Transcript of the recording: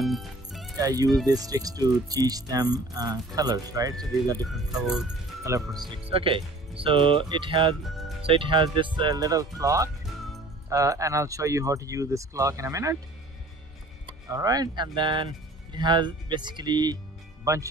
use these sticks to teach them colors, right? So these are different colorful sticks. Okay, so it has this little clock, and I'll show you how to use this clock in a minute. All right, and then it has basically bunch